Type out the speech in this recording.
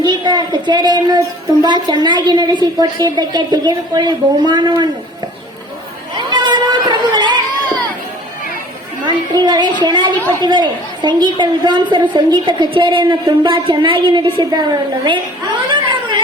ಸಂಗೀತ ಕಚೇರಿಯನ್ನು ತುಂಬಾ ಚೆನ್ನಾಗಿ ನಡೆಸಿಕೊಟ್ಟಿದ್ದಕ್ಕೆ ತೆಗೆದುಕೊಳ್ಳಿ ಬಹುಮಾನವನ್ನು. ಧನ್ಯವಾದಗಳು ಪ್ರಭುಗಳೇ. ಮಂತ್ರಿಗಳೇ, ಸೇನಾಧಿಪತಿಗಳೇ, ಸಂಗೀತ ವಿದ್ವಾಂಸರು ಸಂಗೀತ ಕಚೇರಿಯನ್ನು ತುಂಬಾ ಚೆನ್ನಾಗಿ ನಡೆಸಿದ್ದಾರಲ್ಲವೇ? ಹೌದು.